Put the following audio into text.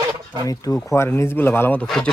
আমি একটু খোয়ার নিচগুলো ভালো মতো খুঁজে।